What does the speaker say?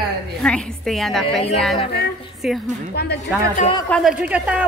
Este anda peleando. Sí. Cuando el Chucho estaba.